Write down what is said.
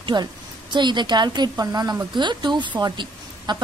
12. So இதை calculate பண்ணால் நமக்கு 240. அப்போ.